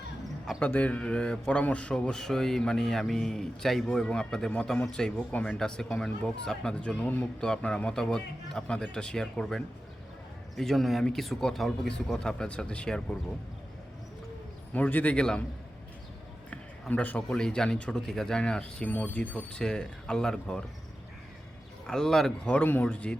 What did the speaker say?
আপনাদের পরামর্শ অবশ্যই মানে আমি চাইবো এবং আপনাদের মতামত চাইবো। কমেন্ট আছে, কমেন্ট বক্স আপনাদের জন্য উন্মুক্ত, আপনারা মতামত আপনাদেরটা শেয়ার করবেন। এই জন্যই আমি কিছু কথা, অল্প কিছু কথা আপনাদের সাথে শেয়ার করব। মসজিদে গেলাম, আমরা সকলেই জানি, ছোট থেকে জানি আসছি, মসজিদ হচ্ছে আল্লাহর ঘর। আল্লাহর ঘর মসজিদ।